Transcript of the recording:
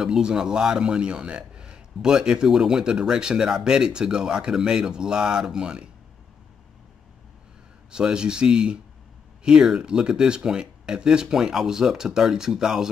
Up losing a lot of money on that. But if it would have went the direction that I bet it to go, I could have made a lot of money. So as you see here, look at this point. At this point, I was up to 32,000.